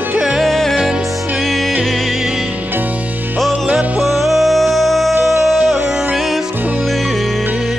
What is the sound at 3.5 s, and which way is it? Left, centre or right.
Music, right.